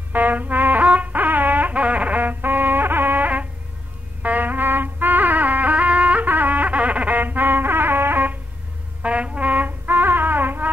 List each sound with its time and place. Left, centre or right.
0.1 s music: right
9.0 s music: right